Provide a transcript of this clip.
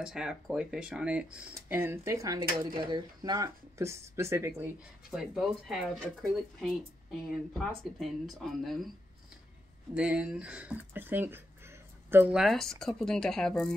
Have koi fish on it, and they kind of go together, not specifically, but both have acrylic paint and Posca pens on them. Then I think the last couple things I have are